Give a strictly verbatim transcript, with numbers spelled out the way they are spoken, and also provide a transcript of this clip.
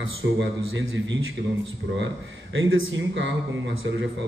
Passou a duzentos e vinte quilômetros por hora. Ainda assim, um carro, como o Marcelo já falou,